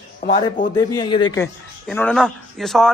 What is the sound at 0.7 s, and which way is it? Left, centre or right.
A man's voice, centre.